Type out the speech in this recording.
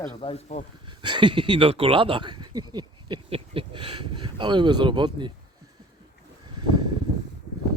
Daj spokój. I na kolanach. A my bezrobotni.